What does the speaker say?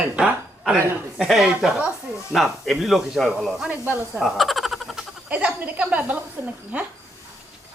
হ্যাঁ, আরে এই তো। ভালো আছে। না, এমনি লোক হিসাবে ভালো আছে। অনেক ভালো স্যার। হ্যাঁ। এই যে আপনি কামরা ভালো করছেন নাকি? হ্যাঁ।